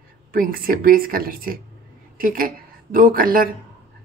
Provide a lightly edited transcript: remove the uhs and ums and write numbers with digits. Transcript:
Pink से, base colour से, ठीक है। दो कलर।